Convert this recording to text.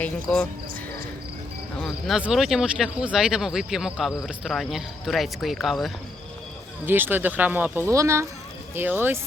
От. На зворотньому шляху зайдемо, вип'ємо кави в ресторані, турецької кави. Дійшли до храму Аполлона, і ось.